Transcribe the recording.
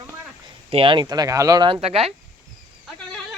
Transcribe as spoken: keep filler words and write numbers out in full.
તે આણી તડક હાલોડા તો ગાય. અટાણે.